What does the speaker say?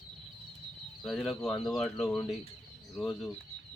ప్రజలకు అందుబాటులో ఉండి రోజు.